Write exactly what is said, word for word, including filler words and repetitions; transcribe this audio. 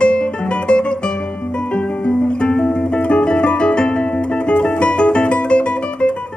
(no speech)